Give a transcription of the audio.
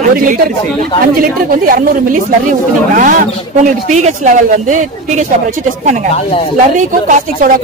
ஒரு லிட்டருக்கு 5 லிட்டருக்கு வந்து 200 மில்லி ஸ்லர்ரி ஊத்துனீங்கன்னா உங்களுக்கு பிஹெச் லெவல் வந்து பிஹெச் பேப்பர் வச்சு டெஸ்ட் பண்ணுங்க. ஸ்லர்ரிக்கும் காஸ்டிக் சோடாக்கும்.